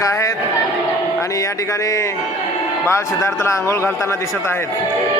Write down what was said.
आहेत आणि या ठिकाणी बाळ सिद्धार्थला आंघोळ घालताना दिसत आहेत.